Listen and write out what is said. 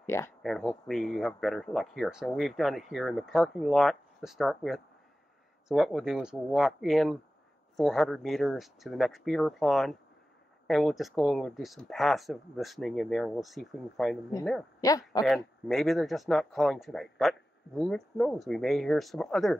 Yeah. And hopefully you have better luck here. So we've done it here in the parking lot to start with. So what we'll do is we'll walk in 400 meters to the next beaver pond, and we'll just go and we'll do some passive listening in there. We'll see if we can find them in there. Yeah. Okay. And maybe they're just not calling tonight, but who knows? We may hear some other